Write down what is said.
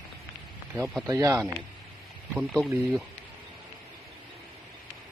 แถวพัทยานี่ ฝนตกดีอยู่